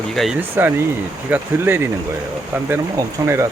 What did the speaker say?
여기가 일산이 비가 덜 내리는 거예요. 딴 데는 뭐 엄청 내려.